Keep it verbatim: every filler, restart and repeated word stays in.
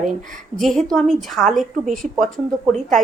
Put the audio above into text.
যেহেতু আমি ঝাল একটু বেশি পছন্দ করি, তাই।